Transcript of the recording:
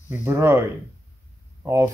Broin.